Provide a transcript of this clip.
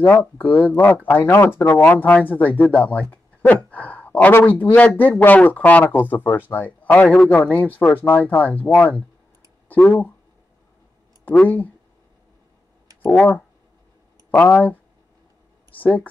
Up. Good luck. I know it's been a long time since I did that, Mike. Although we did well with Chronicles the first night. All right, here we go. Names first, 9 times. 1, 2, 3, 4, 5, 6.